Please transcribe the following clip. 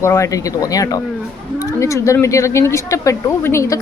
കുറവായിട്ട് എനിക്ക് തോന്നി കേട്ടോ. പിന്നെ ചുരിദാർ മെറ്റീരിയലൊക്കെ എനിക്ക് ഇഷ്ടപ്പെട്ടു. പിന്നെ ഇതൊക്കെ.